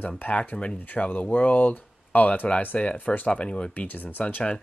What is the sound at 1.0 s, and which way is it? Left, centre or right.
A man's voice, left.